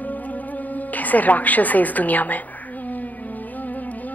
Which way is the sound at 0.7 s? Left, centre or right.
Left.